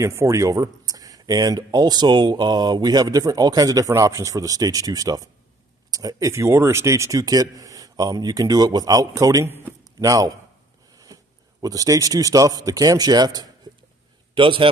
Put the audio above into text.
And 40 over. And also, we have all kinds of different options for the stage 2 stuff. If you order a stage 2 kit, you can do it without coating. Now, with the stage 2 stuff, the camshaft does have